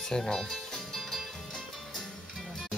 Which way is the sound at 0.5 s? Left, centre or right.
Centre.